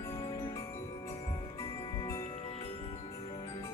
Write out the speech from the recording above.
(no speech)